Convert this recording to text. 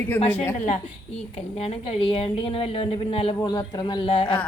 പക്ഷേ ഉണ്ടല്ല, ഈ കല്യാണം കഴിയാണ്ട് ഇങ്ങനെ വല്ലോന്റെ പിന്നാലെ പോണത് അത്ര നല്ല.